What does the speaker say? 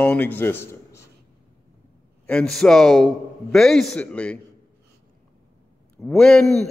Own existence. And so basically, when